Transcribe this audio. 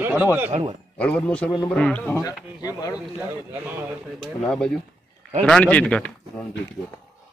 હળવદનો survey number. અને આ બાજુ રણજીતગઢ. રણજીતગઢ.